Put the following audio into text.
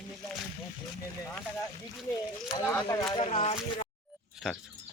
Start.